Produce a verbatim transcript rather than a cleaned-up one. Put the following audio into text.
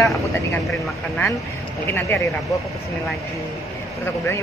Aku tadi nganterin makanan, mungkin nanti hari Rabu aku kesini lagi. Terus aku bilang.